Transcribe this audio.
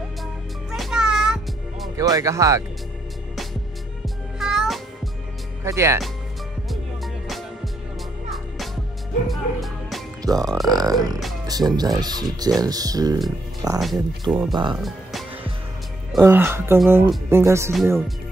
Wake up！给我一个 hug。好。快点。早安，现在时间是8点多吧。啊，刚刚应该是六。